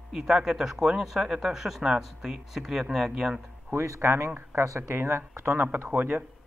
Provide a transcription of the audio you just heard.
Итак, эта школьница – это 16-й секретный агент. Who is coming? Kas ateina? Кто на подходе?